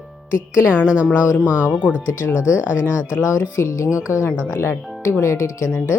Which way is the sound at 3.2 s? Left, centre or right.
Left.